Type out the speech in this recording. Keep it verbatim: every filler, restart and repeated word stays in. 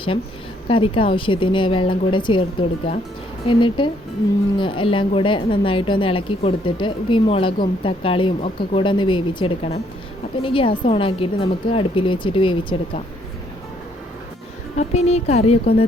കറിക്ക് ആവശ്യത്തിന് വെള്ളം കൂടെ ചേർത്ത് കൊടുക്കുക. എന്നിട്ട് എല്ലാം കൂടെ നന്നായിട്ടൊന്ന് ഇളക്കി കൊടുത്തിട്ട് ഈ മുളകും തക്കാളിയും ഒക്കെ കൂടെ ഒന്ന് വേവിച്ചെടുക്കണം. അപ്പോൾ ഇനി ഗ്യാസ് ഓണാക്കിയിട്ട് നമുക്ക് അടുപ്പിൽ വെച്ചിട്ട് വേവിച്ചെടുക്കാം. അപ്പോൾ ഇനി ഈ കറിയൊക്കെ ഒന്ന്